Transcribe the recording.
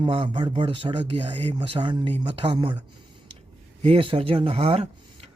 ભડભડ સળગ્યા એ મસાણની મથામણ. હે સર્જનહાર!